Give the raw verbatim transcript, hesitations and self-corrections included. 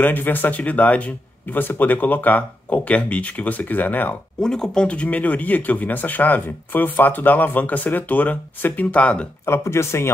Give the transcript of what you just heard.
Grande versatilidade de você poder colocar qualquer bit que você quiser nela. O único ponto de melhoria que eu vi nessa chave foi o fato da alavanca seletora ser pintada. Ela podia ser em